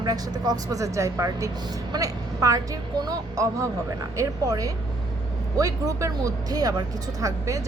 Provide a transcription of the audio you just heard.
একসাথে কক্সবাজার যাই পার্টি, মানে পার্টির কোনো অভাব হবে না। এরপরে ওই গ্রুপের মধ্যেই আবার কিছু থাকবে।